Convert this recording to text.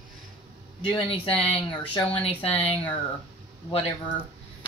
do anything or show anything or whatever.